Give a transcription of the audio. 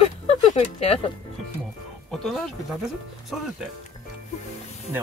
ふーちゃん。もうおとなしく食べさせて。ね。